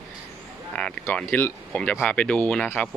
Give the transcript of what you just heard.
ก่อนที่ผมจะพาไปดูนะครับ